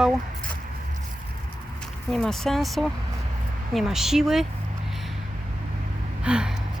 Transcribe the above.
Nie ma sensu, nie ma siły.